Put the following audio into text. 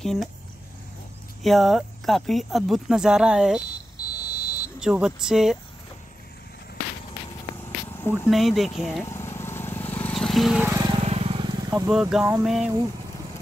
लेकिन यह काफ़ी अद्भुत नज़ारा है जो बच्चे ऊँट नहीं देखे हैं, क्योंकि अब गांव में ऊँट।